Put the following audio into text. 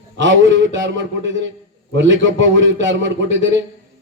ಆ ಊರಿಗೂ ಟಾರ್ ಮಾಡಿಕೊಟ್ಟಿದ್ದೀನಿ. ಕೊಲ್ಲಿಕೊಪ್ಪ ಊರಿಗೆ ಟಾರ್ ಮಾಡಿಕೊಟ್ಟಿದ್ದೀನಿ.